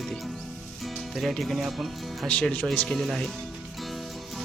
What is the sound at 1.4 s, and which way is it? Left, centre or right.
Speech, centre.